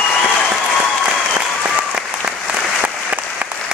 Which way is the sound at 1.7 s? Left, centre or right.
Right.